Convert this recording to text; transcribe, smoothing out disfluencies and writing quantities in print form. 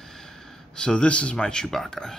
So this is my Chewbacca.